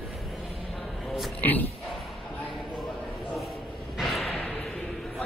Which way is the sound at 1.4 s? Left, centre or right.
Left.